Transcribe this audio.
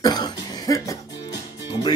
Gonna be.